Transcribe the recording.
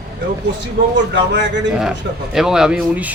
এবং Paschimbanga drama academy পুরস্কার। এবং আমি 1900